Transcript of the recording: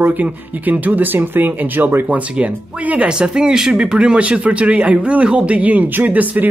You can do the same thing and jailbreak once again. Well, yeah guys, I think this should be pretty much it for today. I really hope that you enjoyed this video.